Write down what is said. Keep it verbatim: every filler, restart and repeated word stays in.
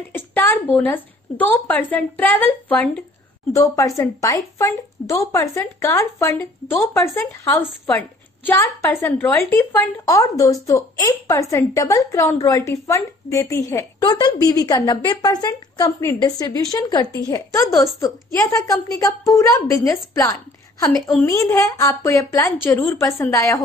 Star bonus, दो percent travel fund, दो percent bike fund, दो percent car fund, दो percent house fund, चार percent royalty fund और दोस्तों एक percent double crown royalty fund देती है। टोटल बीवी का नब्बे percent company distribution करती है। तो दोस्तों यह था कंपनी का पूरा बिजनेस प्लान। हमें उम्मीद है आपको यह प्लान जरूर पसंद आया हो।